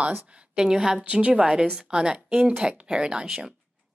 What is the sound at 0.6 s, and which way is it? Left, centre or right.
Speech, centre.